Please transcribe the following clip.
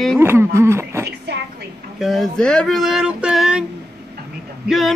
Exactly. 'Cause every little thing gonna.